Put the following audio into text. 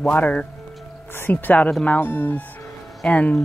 Water seeps out of the mountains and